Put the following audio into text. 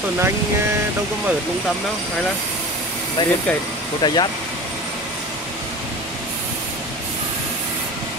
Tuấn Anh đâu có mở trung tâm đâu hay là liên kết của Trà Giác.